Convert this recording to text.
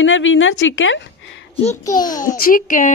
Winner winner chicken chicken.